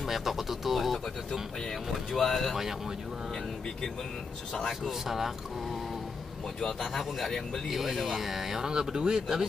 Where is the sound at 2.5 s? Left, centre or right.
Centre.